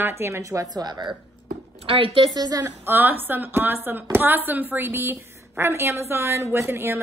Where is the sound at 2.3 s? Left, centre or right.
Right.